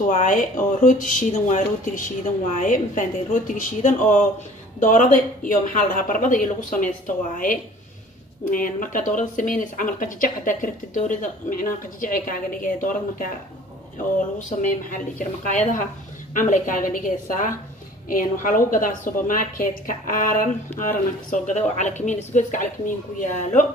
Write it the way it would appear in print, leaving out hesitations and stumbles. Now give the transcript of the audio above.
Waaye oo rooti shiidan waaye, rootiga shiidan waaye, ma fahanteen? Rootiga shiidan oo doorada iyo, maxaa la dhahaa, baradhada iyo lagu sameysto waaye. Markaa doorada sameynaysa camal, qajajac hadaa ka rabtid doorada, micnaha qajajacay kaaga dhigay doorada markaa oo lagu sameeyo, maxaa la dhihi jira, maqaayadaha camal ay kaaga dhigaysaa. Waxaa lagu gadaa supermarketka Aaran. Aaran aan kasoo gaday oo Calakamiin, isgoyska Calakamiin ku yaalo.